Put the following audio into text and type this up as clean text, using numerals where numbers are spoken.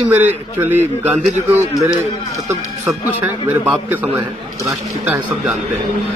मेरे एक्चुअली गांधी जी को मेरे मतलब सब कुछ है, मेरे बाप के समय है, राष्ट्रपिता है, सब जानते हैं।